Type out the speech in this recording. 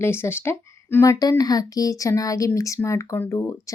Place ಅಷ್ಟೇ. Mutton ಹಾಕಿ ಚೆನ್ನಾಗಿ mix ಮಾಡಿಕೊಂಡು.